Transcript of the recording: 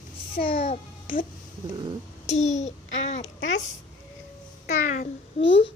Tersebut di atas kami.